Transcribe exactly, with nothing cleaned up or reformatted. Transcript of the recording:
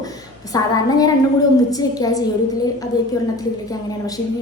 സാധാരണ ഞാൻ രണ്ടും കൂടി ഒന്നിച്ച് വെക്കുക ചെയ്യുക, ഒരു ഇതിൽ അതിലേക്ക് ഒരെണ്ണത്തിൽ ഇതിലേക്ക് അങ്ങനെയാണ്. പക്ഷേ ഈ